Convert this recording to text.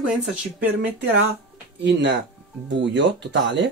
Ci permetterà in buio totale.